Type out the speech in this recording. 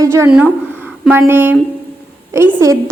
জন্য মানে এই সেদ্ধ।